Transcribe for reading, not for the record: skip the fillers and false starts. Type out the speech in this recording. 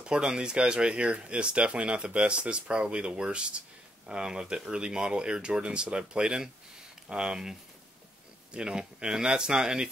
Support on these guys right here is definitely not the best. This is probably the worst of the early model Air Jordans that I've played in. You know, and that's not anything.